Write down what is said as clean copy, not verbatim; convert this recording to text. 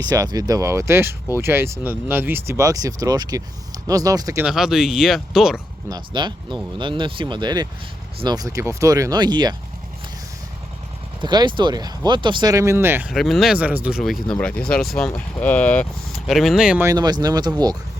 Віддавали. Теж, виходить, на 200 баксів трошки. Ну, знову ж таки, нагадую, є торг у нас, да? Ну, не всі моделі, знову ж таки, повторюю, але є. Така історія. От то все ремінне. Ремінне зараз дуже вигідно брати. Я зараз вам ремінне я маю на увазі не мотоблок.